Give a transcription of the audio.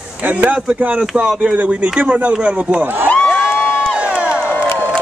And that's the kind of solidarity that we need. Give her another round of applause.